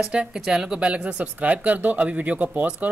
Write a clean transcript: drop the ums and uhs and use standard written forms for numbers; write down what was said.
है कि चैनल को बेल आइकन से सब्सक्राइब कर दो, अभी वीडियो को पॉज करो।